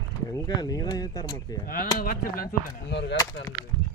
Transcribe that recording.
எங்க நீங்க தான் ஏன் தர மாட்டியா? வாட்ஸ்அப்ல அனுப்பிச்சு விட்டேன். இன்னொரு கேஸ் நடந்தது.